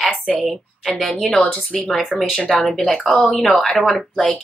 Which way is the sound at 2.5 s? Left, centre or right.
Centre.